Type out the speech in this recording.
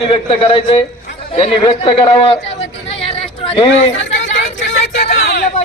व्यक्त करायचे, त्यांनी व्यक्त करावं की.